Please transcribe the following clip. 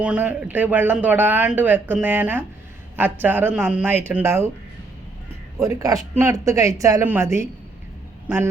ഇട്ട് വെള്ളം തൊടാണ്ട് വെക്കുന്നേന അച്ചാർ നന്നായിട്ടുണ്ടാവും. ഒരു കഷ്ണം എടുത്ത് കഴിച്ചാലും മതി. നല്ല.